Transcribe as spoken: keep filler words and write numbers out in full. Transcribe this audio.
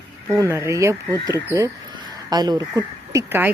பூ நிறைய பூத்துருக்கு. அதில் ஒரு குட்டி காய்.